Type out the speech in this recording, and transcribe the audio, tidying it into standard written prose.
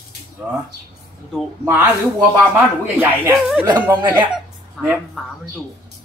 เหรอ มันดุ หมาหรือวัวบามาหนูใหญ่ๆเนี่ยเริ่มงงเลยเนี่ย หมามันดุ